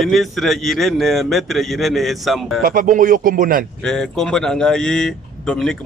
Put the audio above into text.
Ministre Irene, maître Irene Esambo. Papa, bongo yo kombo nani? Kombo na ngai Dominique.